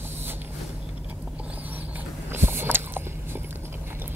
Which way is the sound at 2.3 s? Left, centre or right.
Right.